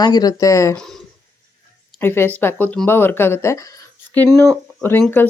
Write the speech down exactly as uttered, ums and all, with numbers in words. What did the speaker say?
ಚೆನ್ನಾಗಿರುತ್ತೆ ಈ face pack, ತುಂಬ ವರ್ಕ್ ಆಗುತ್ತೆ. Skin wrinkles.